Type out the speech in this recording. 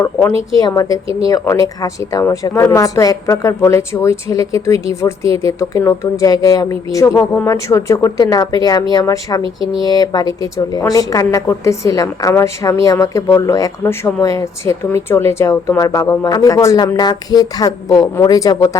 অনেকেই আমাদেরকে নিয়ে অনেক হাসি তামাশা। আমার মা তো এক প্রকার বলেছে, ওই ছেলেকে তুই ডিভোর্স দিয়ে দে, তোকে নতুন জায়গায় আমি বিয়ে। সব অপমান সহ্য করতে না পেরে আমি আমার স্বামীকে নিয়ে বাড়িতে চলে আসি। অনেক কান্না করতেছিলাম। আমার স্বামী আমাকে বলল, এখনো সময় আছে, তুমি চলে যাও তোমার বাবা মা। আমি বললাম, না খেয়ে থাকবো, মরে যাব।